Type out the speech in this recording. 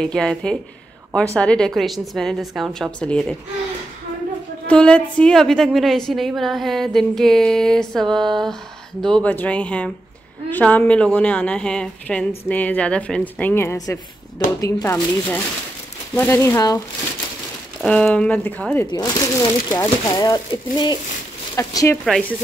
लेके आए थे और सारे डेकोरेशंस मैंने डिस्काउंट शॉप से लिए थे। तो let's see, अभी तक मेरा एसी नहीं बना है। दिन के 2:15 बज रहे हैं। शाम में लोगों ने आना है, फ्रेंड्स ने, ज़्यादा फ्रेंड्स नहीं हैं, सिर्फ 2-3 फैमिलीज़ हैं। But any how मैं दिखा देती हूँ आपको कि मैंने क्या दिखाया और इतने अच्छे प्राइसेस।